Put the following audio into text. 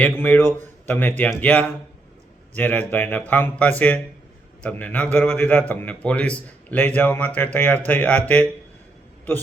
મળ્યો, તમે ત્યાં ગયા જયરાજભાઈના ફાર્મ પાસે, તમને ન કરવા દીધા, તમને પોલીસ લઈ જવા માટે તૈયાર થઈ આ તે. તો.